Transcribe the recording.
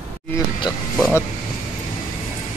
Cakep banget.